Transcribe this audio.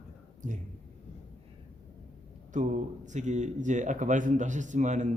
네. 또 저기 이제 아까 말씀도 하셨지만은.